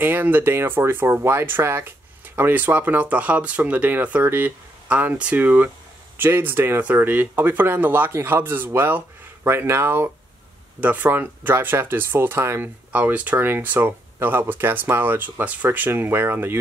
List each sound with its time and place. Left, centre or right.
0.0 s speech: right
12.9 s speech: centre